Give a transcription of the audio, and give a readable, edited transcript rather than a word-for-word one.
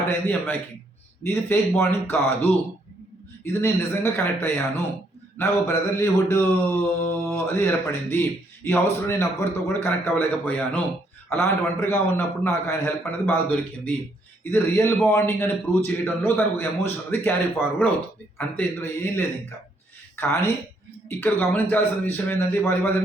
అయింది ఈ అమ్మాయికి. ఇది ఫేక్ బాండింగ్ కాదు, ఇది నేను నిజంగా కనెక్ట్ అయ్యాను, నాకు బ్రదర్లీహుడ్ అది ఏర్పడింది, ఈ హౌస్లో నేను ఎవ్వరితో కూడా కనెక్ట్ అవ్వలేకపోయాను, అలాంటి ఒంటరిగా ఉన్నప్పుడు నాకు ఆయన హెల్ప్ అనేది బాగా దొరికింది. ఇది రియల్ బాండింగ్ అని ప్రూవ్ చేయడంలో తనకు ఎమోషన్ అనేది క్యారీ ఫార్వర్డ్ అవుతుంది, అంతే, ఇందులో ఏం లేదు ఇంకా. కానీ ఇక్కడ గమనించాల్సిన విషయం ఏంటంటే, వాళ్ళ.